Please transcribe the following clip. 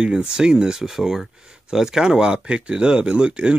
Even seen this before. So that's kind of why I picked it up. It looked